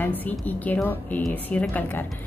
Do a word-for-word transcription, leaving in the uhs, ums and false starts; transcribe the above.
Sí, y quiero eh, sí recalcar.